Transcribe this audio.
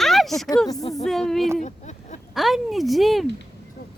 Aşkımsın sen benim. Anneciğim.